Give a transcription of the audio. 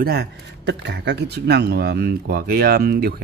Đa tất cả các cái chức năng của cái điều khiển.